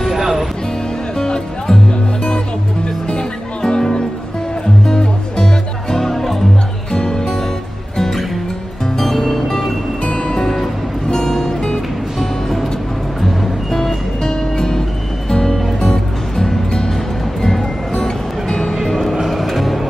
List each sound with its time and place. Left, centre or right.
0.1 s music: centre
1.1 s music: left
2.2 s music: left
4.8 s music: centre
6.9 s music: left
8.0 s music: centre
12.2 s music: centre
17.9 s music: left
18.9 s music: centre
19.2 s vehicle: centre